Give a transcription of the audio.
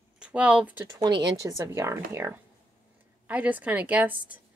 12 to 20 inches of yarn here. I just kind of guessed.